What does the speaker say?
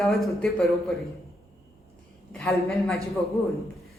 गावात होते बरोबरी. घालमेल माझी बघून.